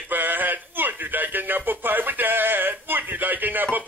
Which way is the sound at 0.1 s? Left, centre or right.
Right.